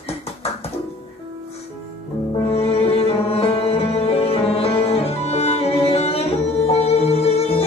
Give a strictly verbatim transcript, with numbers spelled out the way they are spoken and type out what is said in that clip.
(no speech)